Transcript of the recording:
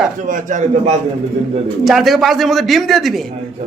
4 থেকে 5 দিনের মধ্যে ডিম দিয়ে দিবে। 4 থেকে 5 দিনের মধ্যে ডিম দিয়ে দিবে।